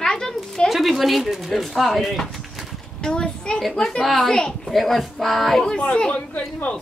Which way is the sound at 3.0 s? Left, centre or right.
Centre.